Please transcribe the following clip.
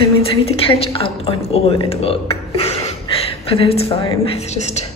That means I need to catch up on all that work. But that's fine. It's just